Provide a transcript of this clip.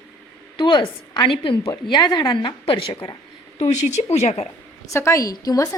तुळस आणि पिंपळ या झाडांना स्पर्श करा. तुळशीची पूजा करा. सकाळी किंवा.